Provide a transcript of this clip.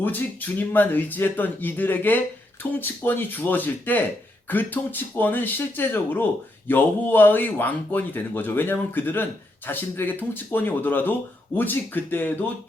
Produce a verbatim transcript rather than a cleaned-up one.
오직 주님만 의지했던 이들에게 통치권이 주어질 때 그 통치권은 실제적으로 여호와의 왕권이 되는 거죠. 왜냐하면 그들은 자신들에게 통치권이 오더라도 오직 그때에도.